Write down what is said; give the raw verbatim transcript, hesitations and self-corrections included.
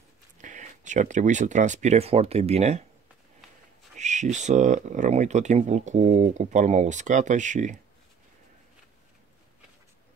Deci ar trebui să transpire foarte bine și să rămâi tot timpul cu, cu palma uscată și.